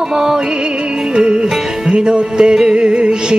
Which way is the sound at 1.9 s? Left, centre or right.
Right.